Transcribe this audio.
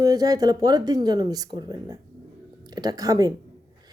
হয়ে যায় তাহলে পরের দিন যেন মিস করবেন না, এটা খাবেন।